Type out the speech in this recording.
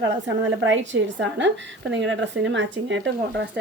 കളേഴ്സാണ്, നല്ല ബ്രൈറ്റ് ഷെയ്ഡ്സാണ്. അപ്പോൾ നിങ്ങളുടെ ഡ്രസ്സിന് മാച്ചിങ് ആയിട്ടും കോൺട്രാസ്റ്റ്.